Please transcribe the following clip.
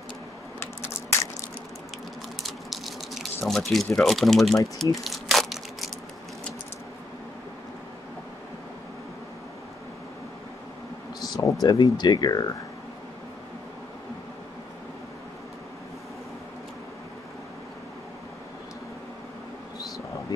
So much easier to open them with my teeth. Soldevi Digger. Saw the